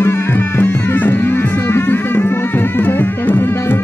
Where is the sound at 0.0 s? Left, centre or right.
Left.